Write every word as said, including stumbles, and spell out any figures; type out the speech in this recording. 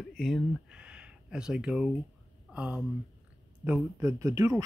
In as I go. Um, the, the, the doodle.